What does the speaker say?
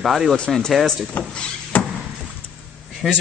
Body looks fantastic. Here's